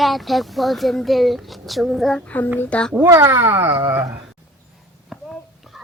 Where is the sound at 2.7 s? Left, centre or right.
Centre.